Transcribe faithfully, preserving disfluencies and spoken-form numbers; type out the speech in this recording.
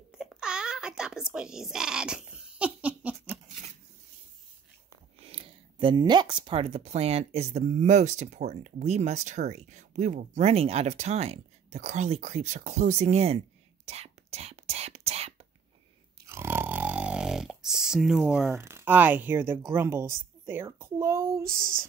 Ah, on top of Squishy's head. The next part of the plan is the most important. We must hurry. We were running out of time. The crawly creeps are closing in. Tap, tap, tap, tap. Snore. I hear the grumbles. They're close.